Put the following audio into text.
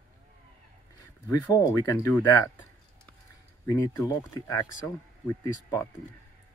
But before we can do that, we need to lock the axle with this button.